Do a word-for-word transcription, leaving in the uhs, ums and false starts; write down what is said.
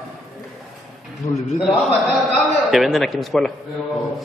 No libretas. Que venden aquí en la escuela.